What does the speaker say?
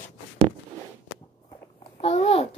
Oh look,